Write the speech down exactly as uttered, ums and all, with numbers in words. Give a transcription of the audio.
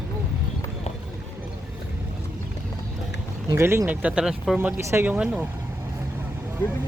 Ang galing, nagta-transform mag-isa yung ano.